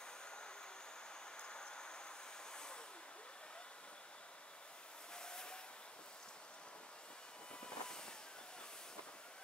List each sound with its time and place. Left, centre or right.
1.4 s vehicle: left
5.1 s vehicle: centre
7.6 s vehicle: centre